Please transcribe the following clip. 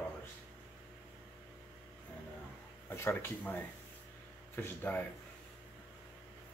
And I try to keep my fish's diet.